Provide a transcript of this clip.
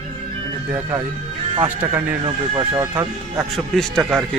দেখাই 5 টাকা 99 পয়সা, অর্থাৎ 120 টাকা আর কি।